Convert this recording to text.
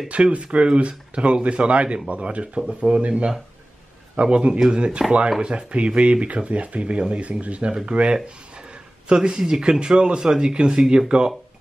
Two screws to hold this on. I didn't bother, I just put the phone in my... I wasn't using it to fly with FPV because the FPV on these things is never great. So this is your controller. So as you can see, you've got